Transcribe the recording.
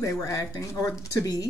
they were acting or to be.